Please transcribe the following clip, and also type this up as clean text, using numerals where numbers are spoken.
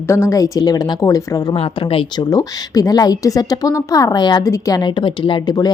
ഫുഡൊന്നും കഴിച്ചില്ല, ഇവിടുന്ന് കോളിഫ്ലവർ മാത്രം കഴിച്ചുള്ളൂ. പിന്നെ ലൈറ്റ് സെറ്റപ്പ് ഒന്നും പറയാതിരിക്കാനായിട്ട് പറ്റില്ല, അടിപൊളി.